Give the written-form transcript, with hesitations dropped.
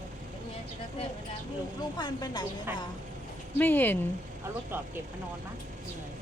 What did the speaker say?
เป็นไงจะได้เวลา ลุงพันธุ์ไปไหนเนี่ยคะ ไม่เห็น เอารถจอดเก็บมานอนมั้งเหนื่อย